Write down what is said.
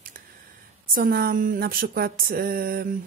Co nam na przykład.